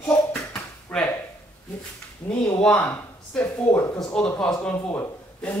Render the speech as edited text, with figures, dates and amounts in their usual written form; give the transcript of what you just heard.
Pop, grab. Knee one, step forward because all the power is going forward. Then.